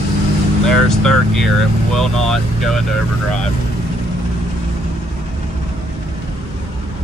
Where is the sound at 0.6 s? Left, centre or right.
Centre.